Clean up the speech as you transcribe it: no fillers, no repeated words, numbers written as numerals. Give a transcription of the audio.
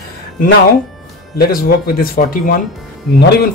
Now let us work with this 41. Not even